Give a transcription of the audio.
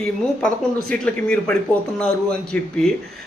11 సీట్లకి మీరు పడిపోతున్నారు అని చెప్పి.